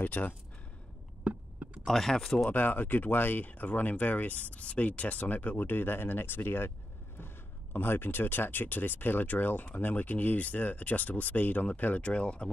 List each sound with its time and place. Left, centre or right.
0.0 s speech: left
1.2 s a sound: right
1.9 s speech: centre
2.5 s speech: left